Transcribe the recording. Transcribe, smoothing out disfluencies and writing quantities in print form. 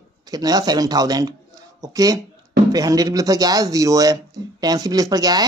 कितना है 7000। ओके, फिर 100 की प्लेस पर क्या है, 0 है। टेंस की प्लेस पर क्या है?